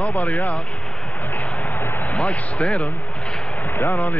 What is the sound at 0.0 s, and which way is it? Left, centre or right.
Speech, left.